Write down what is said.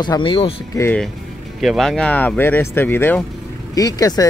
Amigos que van a ver este video y que se